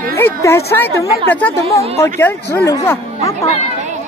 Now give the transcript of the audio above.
Ib tag saib tus Hmoob plag txhob tus Hmoob qaug cawv txiv lug xwb.